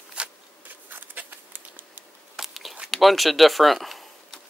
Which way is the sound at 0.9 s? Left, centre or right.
Right.